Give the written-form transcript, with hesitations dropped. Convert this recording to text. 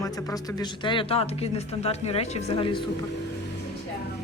Це просто біжутерія. Та, такі нестандартні речі взагалі супер.